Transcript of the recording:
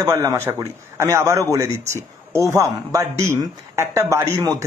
পারলাম আশা করি। আমি আবারও বলে দিচ্ছি, ওভাম বা ডিম একটা বাড়ির মধ্যে।